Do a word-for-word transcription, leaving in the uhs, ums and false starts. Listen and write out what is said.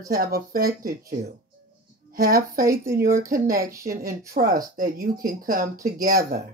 Have affected you. Have faith in your connection and trust that you can come together.